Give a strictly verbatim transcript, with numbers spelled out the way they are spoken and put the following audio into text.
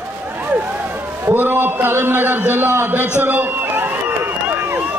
పూర్వ కరీంనగర్ జిల్లా అధ్యక్షులు.